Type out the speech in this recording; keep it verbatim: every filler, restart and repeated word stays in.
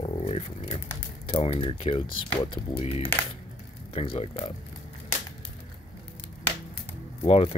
Away from you, telling your kids what to believe, things like that. A lot of things.